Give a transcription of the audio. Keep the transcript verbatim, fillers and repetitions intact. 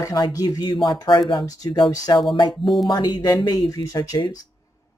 Can I give you my programs to go sell and make more money than me if you so choose?